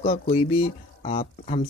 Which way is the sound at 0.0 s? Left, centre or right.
Left.